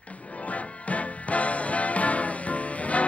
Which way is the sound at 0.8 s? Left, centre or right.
Left.